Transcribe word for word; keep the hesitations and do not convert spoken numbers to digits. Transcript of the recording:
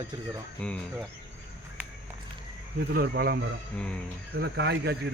வச்சுருக்கிறோம். ம். இதில் ஒரு பலா மரம். ம். இதெல்லாம் காய் காய்ச்சிக்கிட்டு.